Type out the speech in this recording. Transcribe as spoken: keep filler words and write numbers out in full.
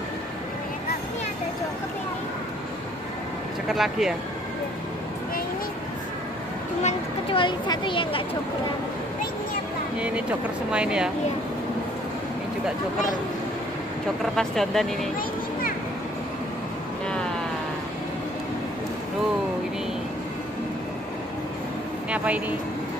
Ini ada joker ini. Joker lagi ya? Ya ini cuman kecuali satu yang nggak jokeran. Ini, ini joker semua ini ya? Iya. Ini juga joker. Joker pas dandan ini. Nah. Tuh, ini. Ini apa ini?